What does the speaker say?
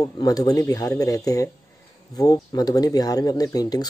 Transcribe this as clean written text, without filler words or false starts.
मधुबनी बिहार में रहते हैं। वो मधुबनी बिहार में अपने पेंटिंग्स।